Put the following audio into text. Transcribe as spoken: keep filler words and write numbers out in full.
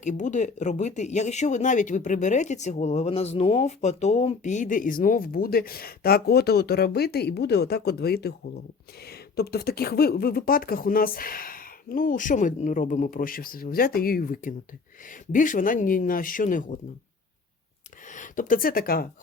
І буде робити, якщо ви навіть ви приберете ці голови, вона знов потім піде і знов буде так от, от робити, і буде отак от двоїти голову. Тобто в таких ви- ви- випадках у нас, ну, що ми робимо проще всього? Взяти її і викинути. Більш вона ні на що не годна. Тобто це така.